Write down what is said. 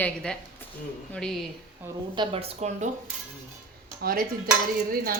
ಆಗಿದೆ ನೋಡಿ. ಅವ್ರು ಊಟ ಬಡಿಸ್ಕೊಂಡು ಅವರೇ ತಿಂತಾರೆ. ಇರ್ರಿ, ನಾನು.